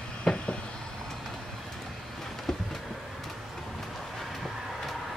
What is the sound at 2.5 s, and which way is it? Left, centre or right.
Vehicle, centre.